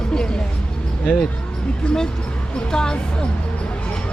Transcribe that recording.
Evet. Hükümet utansın.